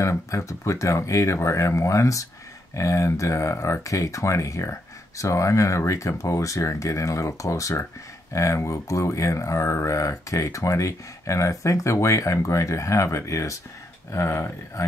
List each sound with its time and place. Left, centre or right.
0.0 s speech: left